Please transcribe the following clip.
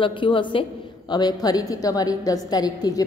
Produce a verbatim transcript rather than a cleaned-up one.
લખ્યું હશે. હવે ફરીથી તમારી દસ તારીખથી જે.